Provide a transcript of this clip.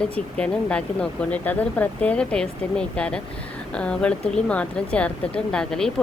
Chicken ഉണ്ടാക്കി നോക്കൊണ്ടിട്ട് അതൊരു പ്രത്യേക ടേസ്റ്റ് തന്നെ. ഇക്കാരം വെളുത്തുള്ളി മാത്രം ചേർത്തിട്ട് ഉണ്ടാക്കൽ. ഈ.